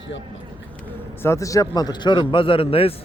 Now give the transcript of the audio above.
Yapmadık. Satış yapmadık. Çorum pazarındayız.